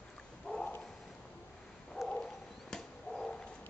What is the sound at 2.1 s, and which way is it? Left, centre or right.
Bird, centre.